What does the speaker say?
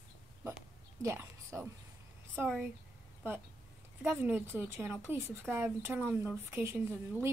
But yeah, so sorry, but if you guys are new to the channel, please subscribe and turn on the notifications and leave.